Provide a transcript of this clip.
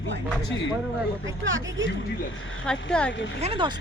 একটু আগে। এখানে 10।